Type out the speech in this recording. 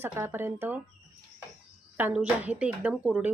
सकाळपर्यंत तांदूळ जे आहे ते एकदम कोरडे.